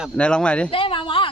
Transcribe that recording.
ไหนลองใหม่ดิ ได้มาหมอ